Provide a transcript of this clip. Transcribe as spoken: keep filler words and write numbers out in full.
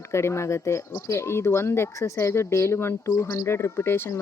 ಕಡಿಮೆ ಆಗುತ್ತೆ. ಓಕೆ, ಇದು ಒಂದು ಎಕ್ಸಸೈಸು ಡೈಲಿ ಒಂದು two hundred repetition.